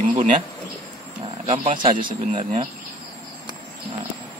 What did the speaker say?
Timbun ya. Nah, gampang saja sebenarnya. Nah,